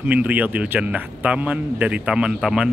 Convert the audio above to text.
Min riyadil jannah, taman dari taman-taman